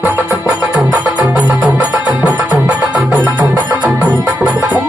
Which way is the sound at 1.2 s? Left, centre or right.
Centre.